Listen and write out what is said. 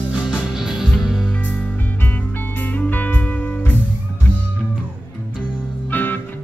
(no speech)